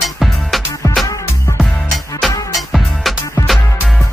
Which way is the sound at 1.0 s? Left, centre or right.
Left.